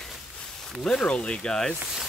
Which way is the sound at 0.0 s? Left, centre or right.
Centre.